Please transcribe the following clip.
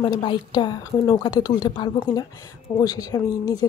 মানে বাইকটা নৌকাতে তুলতে পারবো কিনা। অবশেষে আমি নিজে।